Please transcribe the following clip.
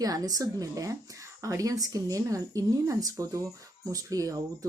ಅನಿಸಿದ್ಮೇಲೆ ಆಡಿಯನ್ಸ್ಗೆ ಇನ್ನೇನು ಅನಿಸ್ಬೋದು? ಮೋಸ್ಟ್ಲಿ ಹೌದು.